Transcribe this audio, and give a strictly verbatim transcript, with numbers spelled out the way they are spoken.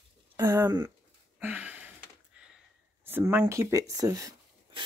Um, some manky bits of